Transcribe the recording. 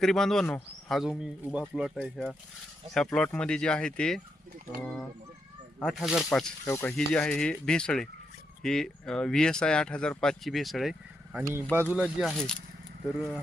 शेतकरी बांधवांनो, हा जो मी उभा प्लॉट आहे, ह्या ह्या प्लॉटमध्ये जे आहे ते 8005, हो का, ही जी आहे हे भेसळ आहे, ही VSI 8005ची भेसळ आहे. आणि बाजूला जी आहे तर.